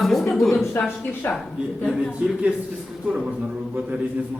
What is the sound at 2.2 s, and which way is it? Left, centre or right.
Speech, centre.